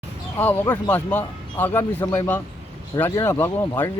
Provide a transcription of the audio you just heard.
આ ઓગસ્ટ માસમાં આગામી સમયમાં રાજ્યના ભાગોમાં ભારે.